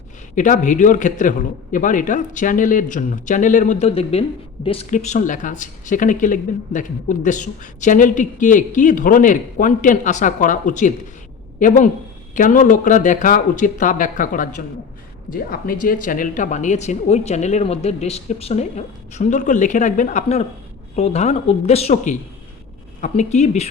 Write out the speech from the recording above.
এটা ভিডিওর ক্ষেত্রে হলো। এবার এটা চ্যানেলের জন্য। চ্যানেলের মধ্যেও দেখবেন ডেসক্রিপশন লেখা আছে, সেখানে কে লিখবেন দেখেন, উদ্দেশ্য, চ্যানেলটি কে কী ধরনের কন্টেন্ট আশা করা উচিত এবং কেন লোকরা দেখা উচিত তা ব্যাখ্যা করার জন্য। যে আপনি যে চ্যানেলটা বানিয়েছেন ওই চ্যানেলের মধ্যে ডেসক্রিপশনে সুন্দর করে লিখে রাখবেন আপনার প্রধান উদ্দেশ্য কী, আপনি কী।